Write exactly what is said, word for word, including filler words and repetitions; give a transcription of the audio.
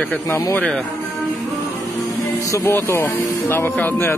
Ехать на море в субботу на выходные.